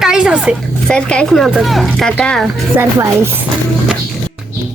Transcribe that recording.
কাইস আছে। স্যার কাইস না তো কাকা, স্যার পাইস।